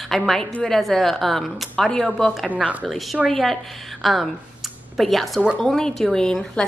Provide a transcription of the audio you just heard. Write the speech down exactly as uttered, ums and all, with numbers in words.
I might do it as a um, audiobook. I'm not really sure yet. Um, but yeah, so we're only doing less